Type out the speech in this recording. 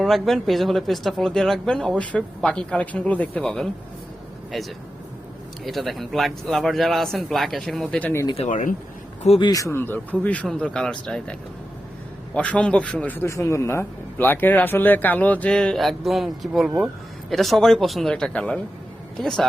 রাখবেন, পেজে হলে পেজটা ফলো দিয়ে রাখবেন, অবশ্যই বাকি কালেকশনগুলো দেখতে পাবেন। এই যে এটা দেখেন, ব্ল্যাক লাভার যারা আছেন ব্ল্যাক অ্যাশের মধ্যে এটা নিয়ে নিতে পারেন। খুবই সুন্দর, খুবই সুন্দর কালারটাই দেখেন, অসম্ভব সুন্দর, শুধু সুন্দর না, ব্ল্যাকের আসলে কালো যে একদম কি বলবো, এটা সবারই পছন্দের একটা কালার, ঠিক আছে।